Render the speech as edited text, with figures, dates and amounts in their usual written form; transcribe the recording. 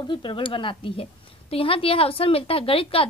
भी प्रबल बनाती है। तो यहाँ दिया है अवसर मिलता है गणित का।